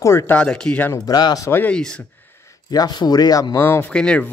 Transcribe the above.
Cortada aqui já no braço, olha isso. Já furei a mão, fiquei nervoso.